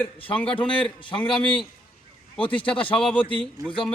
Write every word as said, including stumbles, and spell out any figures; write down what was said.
সংগঠনের সংগ্রামী প্রতিষ্ঠাতা সভাপতি মুজাম্মেল।